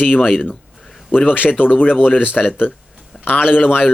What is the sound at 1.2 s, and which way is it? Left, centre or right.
Speech, left.